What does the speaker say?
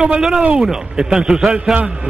Maldonado 1. Está en su salsa.